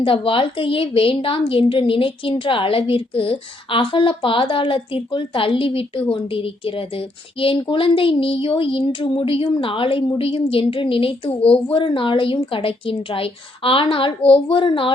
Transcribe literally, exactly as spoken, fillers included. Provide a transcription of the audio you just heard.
இந்த வாழ்க்கையே வேண்டாம் என்று நினைக்கின்ற அளவிற்கு அகல பாதாளத்திற்குள் தள்ளிவிட்டு கொண்டிருக்கிறது. என் குழந்தை, நீயோ இன்று முடியும் நாளை முடியும் என்று நினைத்து ஒவ்வொரு நாளையும் கடக்கின்றாய். ஆனால் ஒவ்வொரு நாளும்.